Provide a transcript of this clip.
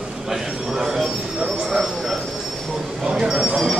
Понятно.